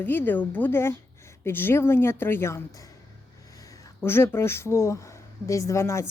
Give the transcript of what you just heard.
Відео буде підживлення троянд. Уже пройшло десь 12.